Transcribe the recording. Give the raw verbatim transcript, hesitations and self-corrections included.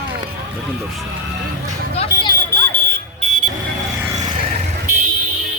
দেখুন দর্শক।